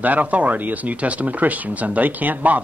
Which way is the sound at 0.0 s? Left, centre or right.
Right.